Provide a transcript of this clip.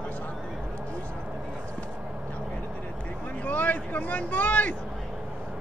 Come on boys, come on boys.